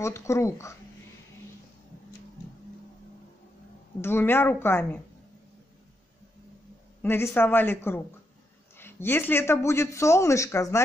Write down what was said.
Вот круг. Двумя руками. Нарисовали круг. Если это будет солнышко, значит,